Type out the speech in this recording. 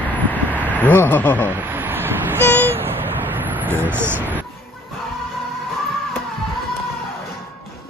Yes.